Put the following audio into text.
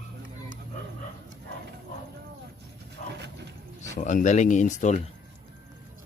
So ang daling i-install.